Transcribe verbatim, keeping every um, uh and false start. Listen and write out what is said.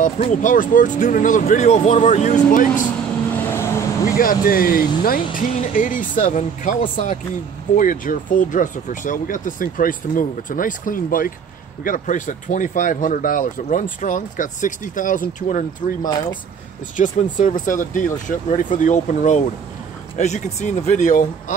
Approval Power Sports doing another video of one of our used bikes. We got a nineteen eighty-seven Kawasaki Voyager full dresser for sale. We got this thing priced to move. It's a nice clean bike. We got it priced at twenty-five hundred dollars. It runs strong. It's got sixty thousand two hundred three miles. It's just been serviced at the dealership, ready for the open road. As you can see in the video,